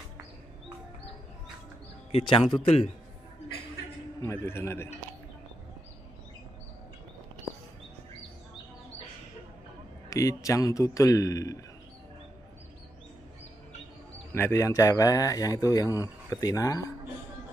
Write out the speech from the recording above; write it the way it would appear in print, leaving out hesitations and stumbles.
Kijang tutul. Nah, itu sana deh. Kijang tutul. Nah, itu yang cewek, yang itu yang betina.